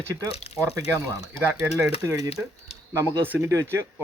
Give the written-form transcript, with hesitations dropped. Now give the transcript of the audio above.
വെച്ചിട്ട് ഉറപ്പിക്കാവുന്നതാണ്. ഇത് എല്ലാം എടുത്തു കഴിഞ്ഞിട്ട് നമുക്ക് സിമെൻറ്റ് വെച്ച്.